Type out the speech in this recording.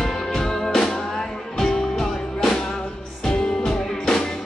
In your eyes, run around the same old.